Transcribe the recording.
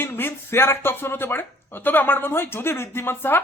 মিন share একটা option হতে পারে। তবে আমার মনে হয় যদি ঋদ্ধিমান সাহা।